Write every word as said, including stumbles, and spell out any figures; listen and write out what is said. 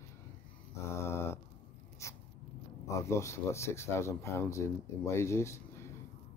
Uh, I've lost about six thousand pounds in, in wages.